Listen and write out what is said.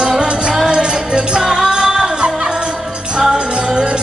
別れて。